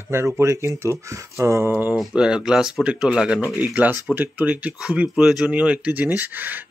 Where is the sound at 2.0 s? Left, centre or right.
Centre.